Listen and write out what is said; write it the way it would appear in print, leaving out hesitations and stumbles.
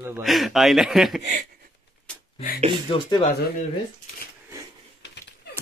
होइन। जस्तै भएको छ मेरो फेस।